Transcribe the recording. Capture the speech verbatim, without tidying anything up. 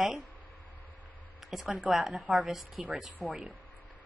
It's going to go out and harvest keywords for you.